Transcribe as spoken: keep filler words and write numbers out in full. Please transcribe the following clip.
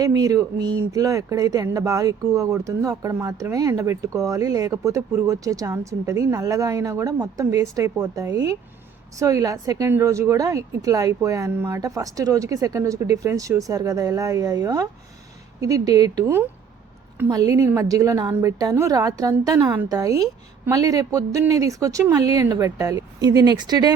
మీరు మీ ఇంట్లో ఎక్కడైతే ఎండ బాగా ఎక్కువగా కొడుతుందో అక్కడ మాత్రమే ఎండబెట్టుకోవాలి, లేకపోతే పురుగు వచ్చే ఛాన్స్ ఉంటుంది. నల్లగా అయినా కూడా మొత్తం వేస్ట్ అయిపోతాయి. సో ఇలా సెకండ్ రోజు కూడా ఇట్లా అయిపోయాయి అన్నమాట. ఫస్ట్ రోజుకి సెకండ్ రోజుకి డిఫరెన్స్ చూసారు కదా ఎలా అయ్యాయో. ఇది డే టూ. మళ్ళీ నేను మజ్జిగలో నానబెట్టాను, రాత్రంతా నానుతాయి. మళ్ళీ రేపు పొద్దున్నే తీసుకొచ్చి మళ్ళీ ఎండబెట్టాలి. ఇది నెక్స్ట్ డే.